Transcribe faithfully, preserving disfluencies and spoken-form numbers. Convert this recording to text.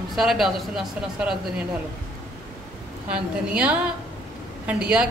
सारा डाल दो, सारा सारा सारा धनिया डालो। हाँ, धनिया हंडिया।